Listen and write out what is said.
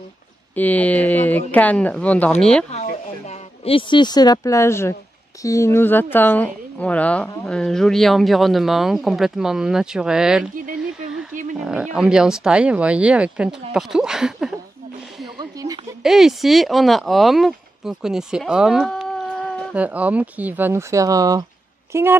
et Cannes vont dormir. Ici, c'est la plage qui nous attend. Voilà, un joli environnement complètement naturel. Ambiance thaï, vous voyez, avec plein de trucs partout. Et ici, on a Homme. Vous connaissez Homme. Homme qui va nous faire un.